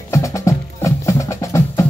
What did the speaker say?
(no speech)